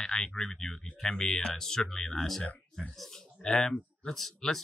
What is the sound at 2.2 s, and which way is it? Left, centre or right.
Speech, centre.